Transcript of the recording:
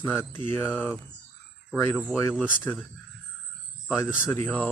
Not the right-of-way listed by the City Hall.